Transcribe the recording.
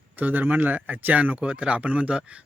तो जर म्हणला चहा नको, तर आपण म्हणतो.